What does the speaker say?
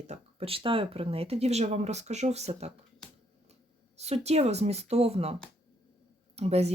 Так, почитаю про неї. Тоді вже вам розкажу все так суттєво, змістовно, без